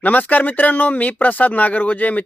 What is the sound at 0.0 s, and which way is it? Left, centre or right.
Speech, left.